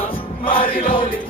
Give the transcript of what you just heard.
Mariloli.